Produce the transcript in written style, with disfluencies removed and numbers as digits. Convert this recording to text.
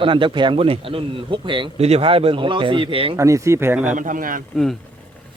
อันนั้นจากแผงบุนี่ อันนู้นหกแผง เดี๋ยวจะพาไปเบิ่ง ของเรา หกแผง สี่แผง อันนี้สี่แผงนะครับ มันทำงาน อืม